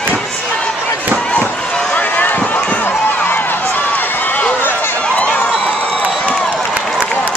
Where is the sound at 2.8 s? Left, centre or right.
Left.